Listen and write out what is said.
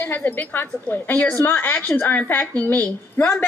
Has a big consequence. And your small actions are impacting me. Run.